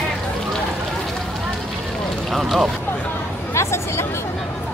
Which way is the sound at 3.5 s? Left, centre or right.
Left.